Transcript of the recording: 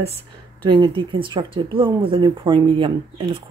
Doing a deconstructed bloom with a new pouring medium, and of course.